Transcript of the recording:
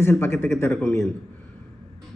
Es el paquete que te recomiendo.